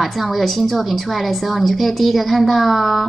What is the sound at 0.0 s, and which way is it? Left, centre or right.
A woman's voice, centre.